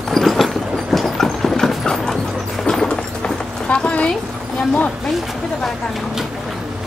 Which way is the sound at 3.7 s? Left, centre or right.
Left.